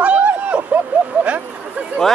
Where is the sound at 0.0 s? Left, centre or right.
Right.